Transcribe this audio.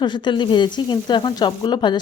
সর্ষের তেল দিয়ে ভেজেছি, কিন্তু এখন চপগুলো ভাজার।